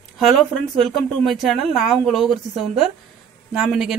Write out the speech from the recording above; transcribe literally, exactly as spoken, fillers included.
Hello friends, welcome to my channel. நான் உங்கள் லோகரசி சவுந்தர். நாம் இன்னைக்கு